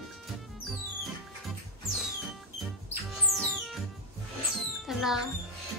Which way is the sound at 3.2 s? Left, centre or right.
Centre.